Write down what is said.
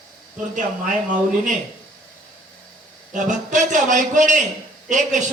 पण त्या माय माऊलीने, त्या भक्ताच्या बायकोने एक.